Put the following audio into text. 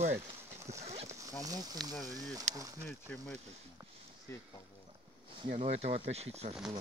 Там окунь даже есть крупнее, чем этот. Сеть попала. Не, ну этого тащить, Саш, было.